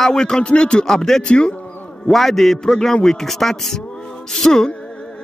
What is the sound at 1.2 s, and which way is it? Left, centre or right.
Speech, left.